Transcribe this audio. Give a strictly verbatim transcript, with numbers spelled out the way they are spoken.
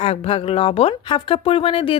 এক ভাগ লবণ, হাফ কাপ পরিমাণে দিয়ে।